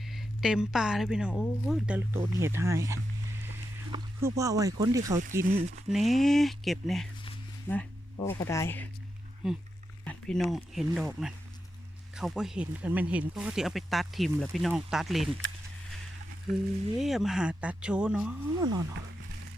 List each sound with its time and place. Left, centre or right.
0.0 s speech: centre
5.5 s speech: right
5.9 s speech: centre
17.0 s speech: centre